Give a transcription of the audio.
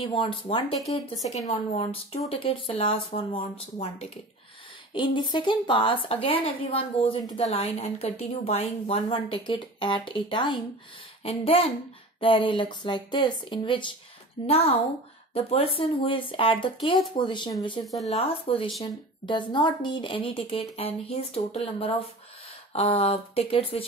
Wants one ticket, the second one wants two tickets, the last one wants one ticket. In the second pass, again everyone goes into the line and continue buying one ticket at a time, and then the array looks like this, in which now the person who is at the kth position, which is the last position, does not need any ticket, and his total number of tickets which